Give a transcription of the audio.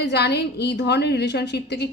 জানেন এই ধরনের রিলেশনশিপ থেকে।